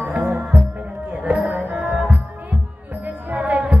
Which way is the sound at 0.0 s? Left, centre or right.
Right.